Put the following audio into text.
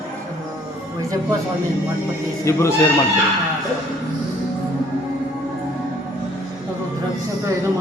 ವೈಜಪ್ಪ ಸ್ವಾಮಿ ಮಠಪತಿ. ಇಬ್ಬರು ಸೇರ್ ಮಾಡ್ತೀರಿ? ಹಾಂ ಸರ್. ಅದು ದ್ರಾಕ್ಷಿ ಇದು.